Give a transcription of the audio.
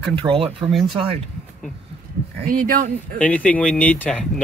Control it from inside. Okay. And you don't... Anything we need to